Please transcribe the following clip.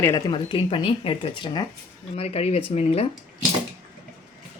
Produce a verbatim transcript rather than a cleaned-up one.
எல்லாத்தையும் முதல்ல க்ளீன் பண்ணி எடுத்து வச்சுருங்க. இந்த மாதிரி கழுவி வச்ச மீனுங்களை.